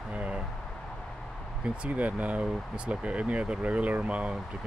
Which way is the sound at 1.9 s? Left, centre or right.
Right.